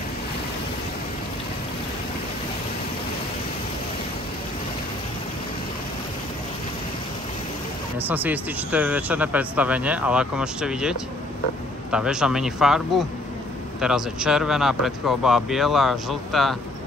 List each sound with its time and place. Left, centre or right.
8.1 s a man's voice: centre